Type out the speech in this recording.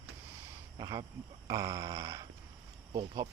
นะครับ องค์พ่อ